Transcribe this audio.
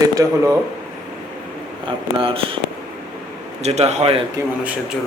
এটা হলো আপনার যেটা হয় আর কি মানুষের জন্য।